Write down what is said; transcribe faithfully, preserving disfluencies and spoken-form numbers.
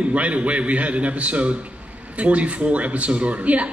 Right away, we had an episode, forty-four episode order. Yeah.